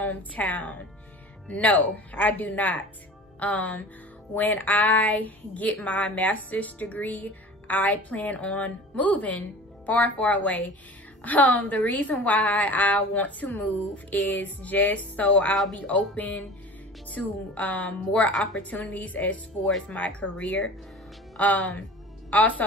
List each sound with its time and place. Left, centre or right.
0.1 s a woman's voice: left